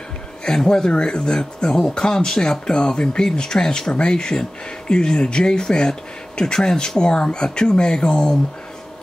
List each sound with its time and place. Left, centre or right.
0.7 s speech: centre